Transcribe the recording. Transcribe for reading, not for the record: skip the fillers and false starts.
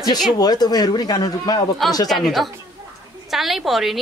त्यसो भए तपाईँहरू पनि कानुन रूपमा अब प्रोसेस चाल्नुहुन्छ? चाल्नै पर्यो नि।